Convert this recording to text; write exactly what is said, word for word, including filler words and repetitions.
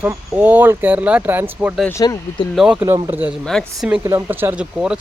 From all Kerala transportation with low kilometer charge, maximum kilometer charge കുറച്ച്.